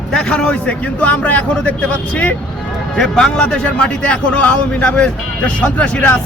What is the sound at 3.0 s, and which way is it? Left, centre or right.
A man's voice, centre.